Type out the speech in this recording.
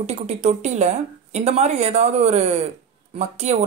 குட்டி குட்டி தொட்டியில் இந்த மாதிரி ஏதாவது ஒரு மக்கிய